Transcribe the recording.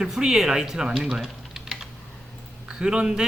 Free의 write가 맞는 거예요. 그런데.